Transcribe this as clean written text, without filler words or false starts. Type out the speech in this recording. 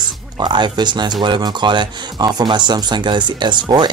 or iFish lens or whatever you want to call that, for my Samsung Galaxy S4.